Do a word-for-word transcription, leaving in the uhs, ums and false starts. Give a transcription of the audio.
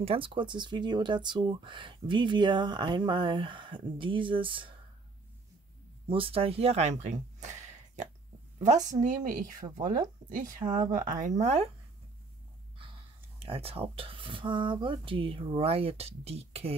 Ein ganz kurzes Video dazu, wie wir einmal dieses Muster hier reinbringen. Ja, was nehme ich für Wolle? Ich habe einmal als Hauptfarbe die Riot D K.